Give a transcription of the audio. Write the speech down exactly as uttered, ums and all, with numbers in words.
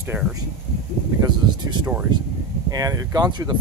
Stairs because it's two stories, and it had gone through the